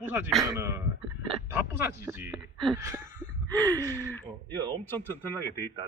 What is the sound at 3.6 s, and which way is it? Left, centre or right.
Speech, centre.